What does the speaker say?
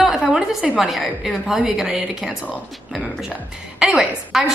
If I wanted to save money, it would probably be a good idea to cancel my membership. Anyways, I'm